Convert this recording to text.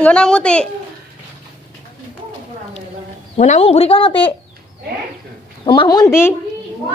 Nggonamu, Tik. Nggonamu mburi kono, Tik. Omahmu ndi?